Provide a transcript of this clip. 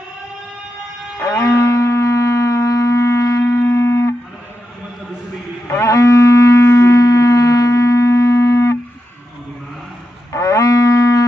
Parang kumanta doon sa may. Oo, di ba?